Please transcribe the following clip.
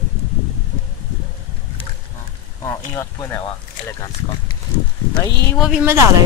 O, i odpłynęła elegancko. No i łowimy dalej.